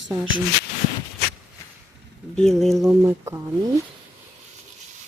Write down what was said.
Сажу білий ломикамінь.